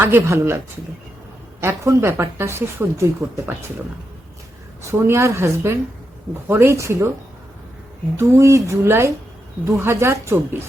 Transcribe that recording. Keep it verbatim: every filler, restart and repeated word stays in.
আগে ভালো লাগছিল, এখন ব্যাপারটা সে সহ্যই করতে পারছিল না। সোনিয়ার হাজব্যান্ড ঘরেই ছিল দুই জুলাই দু হাজার চব্বিশ।